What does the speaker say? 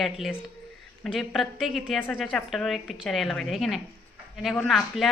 At least. म्हणजे प्रत्येक इतिहासाच्या चॅप्टरवर एक पिक्चर यायला पाहिजे, की नाही, जेणेकरून आपल्या.